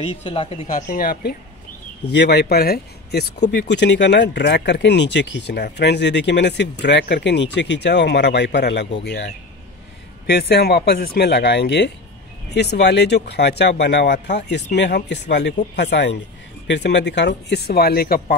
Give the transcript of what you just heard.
करीब से ला के दिखाते हैं। यहाँ पे ये वाइपर है, इसको भी कुछ नहीं करना है, ड्रैग करके नीचे खींचना है। फ्रेंड्स ये देखिए, मैंने सिर्फ ड्रैग करके नीचे खींचा है और हमारा वाइपर अलग हो गया है। फिर से हम वापस इसमें लगाएंगे। इस वाले जो खांचा बना हुआ था इसमें हम इस वाले को फंसाएंगे। फिर से मैं दिखा रहा हूँ, इस वाले का।